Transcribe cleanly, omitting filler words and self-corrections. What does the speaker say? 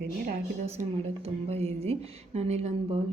ರಾಗಿ ದೋಸೆ ಮಾಡೋದು ತುಂಬ easy. ನಾನಿಲ್ಲೊಂದು bowl.